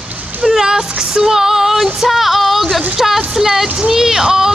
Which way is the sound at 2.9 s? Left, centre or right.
Centre.